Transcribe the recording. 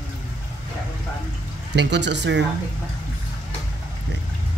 Lingkod sa sir.